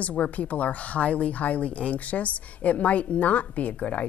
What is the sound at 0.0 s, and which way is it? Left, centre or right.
A woman's voice, left.